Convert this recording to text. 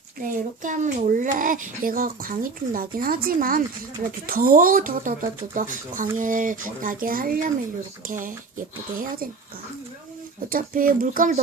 네, 이렇게 하면 원래 얘가 광이 좀 나긴 하지만 그래도 더 광을 나게 하려면 이렇게 예쁘게 해야 되니까. 어차피 물감을